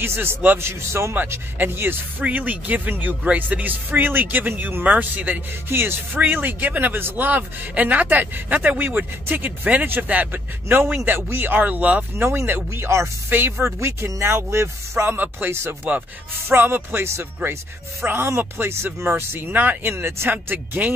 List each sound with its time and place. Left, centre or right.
0.0 s speech: right
12.3 s speech: right
13.7 s speech: right
15.9 s speech: right